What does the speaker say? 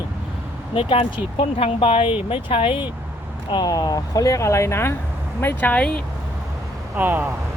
ในการฉีดพ่นทางใบไม่ใช้ เขาเรียกอะไรนะ ไม่ใช้